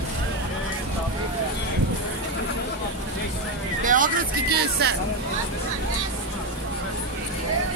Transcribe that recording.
Beogradski gej sen.